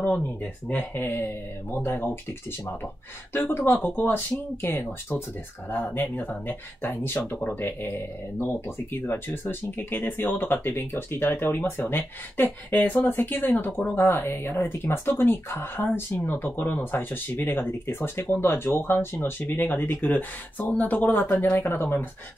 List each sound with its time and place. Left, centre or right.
0.1 s speech: centre
1.0 s speech: left
3.3 s speech: left